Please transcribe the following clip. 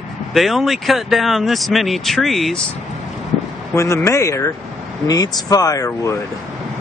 They only cut down this many trees when the mayor needs firewood.